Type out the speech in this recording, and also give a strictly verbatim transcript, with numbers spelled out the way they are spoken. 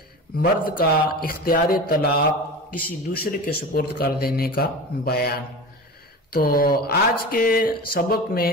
मर्द का इख्तियार तलाक किसी दूसरे के सुपुर्द कर देने का बयान। तो आज के सबक में।